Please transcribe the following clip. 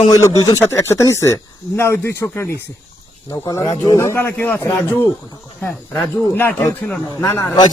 ওই লোক দুইজন সাথে একসাথে নিছে? না, ওই দুই ছোকরা নিয়েছে। নৌকালা কেউ আছে? রাজু। হ্যাঁ। রাজু। না, কেউ ছিল না। না না।